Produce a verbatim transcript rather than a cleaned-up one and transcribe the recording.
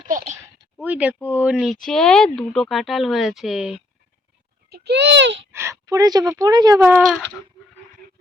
ওই দেখো নিচে দুটো কাঁঠাল হয়েছে। পড়ে যাবা, পড়ে যাবা।